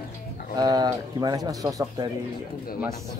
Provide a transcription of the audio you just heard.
Gimana sih Mas sosok dari Mas?